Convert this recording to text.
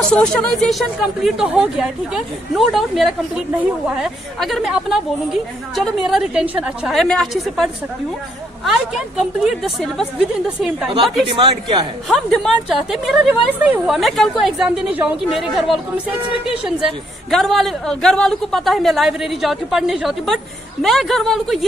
Socialisation complete तो हो गया है, ठीक है, नो डाउट मेरा कंप्लीट नहीं हुआ है। अगर मैं अपना बोलूंगी, चलो मेरा रिटेंशन अच्छा है, मैं अच्छे से पढ़ सकती हूँ, I can complete the syllabus within the same time. अब आपकी डिमांड क्या है? हम डिमांड चाहते हैं, मेरा रिवाइज नहीं हुआ, मैं कल को एग्जाम देने जाऊंगी, मेरे घर वालों को मुझसे एक्सपेक्टेशंस है, घर वालों को पता है मैं लाइब्रेरी जाती हूँ, पढ़ने जाती हूँ, बट मैं घर वालों को ये।